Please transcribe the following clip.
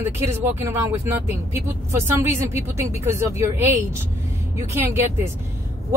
The kid is walking around with nothing. People, for some reason, people think because of your age, you can't get this.